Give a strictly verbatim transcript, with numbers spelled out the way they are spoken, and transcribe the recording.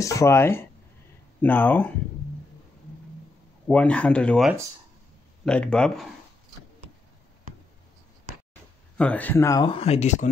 Try now one hundred watts light bulb. All right, now I disconnect.